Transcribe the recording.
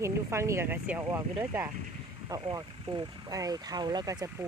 เห็นอยู่ฝั่งนี้ก็สิเอาออกอยู่เด้อจ้ะ เอาออกปลูกไอ้ข้าวแล้วก็จะปลูก